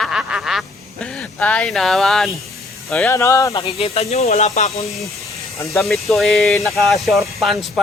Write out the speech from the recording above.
Ay naman. Ayan oh, nakikita nyo, wala pa akong, ang damit ko eh naka short pants pa.